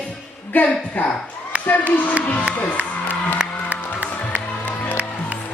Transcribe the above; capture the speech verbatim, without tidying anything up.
Gębka, czterdzieści pięć P S.